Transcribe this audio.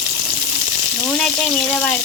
నూనె అయితే మీద.